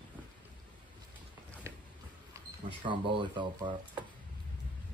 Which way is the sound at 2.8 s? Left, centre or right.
Centre.